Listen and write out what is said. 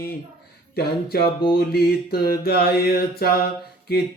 त्यांच्या बोलीत गायचा. की.